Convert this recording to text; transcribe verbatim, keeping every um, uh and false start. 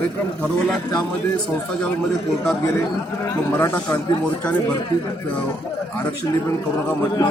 कार्यक्रम ठरवला, त्यामध्ये संस्थाचालकमध्ये कोर्टात गेले. मग मराठा क्रांती मोर्चाने भरती अ, आरक्षण निर्माण करू नका म्हटलं.